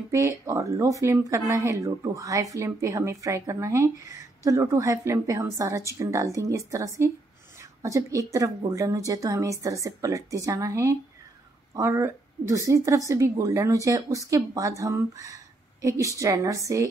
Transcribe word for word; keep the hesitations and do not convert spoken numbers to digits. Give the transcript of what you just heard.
पे और low flame करना है, लो to high flame पे हमें फ्राई करना है। तो लो to high flame पे हम सारा चिकन डाल देंगे इस तरह से। और जब एक तरफ गोल्डन हो जाए तो हमें इस तरह से पलटते जाना है और दूसरी तरफ से भी गोल्डन हो जाए। उसके बाद हम एक स्ट्रेनर से।